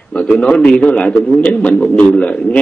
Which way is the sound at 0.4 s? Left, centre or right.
Left.